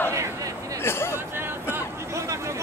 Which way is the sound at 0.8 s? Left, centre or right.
Left.